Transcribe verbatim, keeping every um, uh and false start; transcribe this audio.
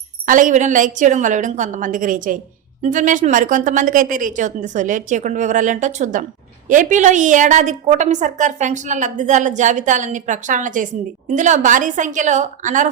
అలాగే వీడియోని లైక్ చేయడం వల్ల వీడియో కొంతమందికి రీచ్ అయ్యి ఇన్ఫర్మేషన్ మరికొంతమందికి అయితే రీచ్ అవుతుంది. సో లేట్ చేయకుండా వివరాలు ఏంటో చూద్దాం. ఏపీలో ఈ ఏడాది కూటమి సర్కార్ పెన్షన్ల లబ్ధిదారుల జాబితాలన్నీ ప్రక్షాళన చేసింది. ఇందులో భారీ సంఖ్యలో అనర్హులు.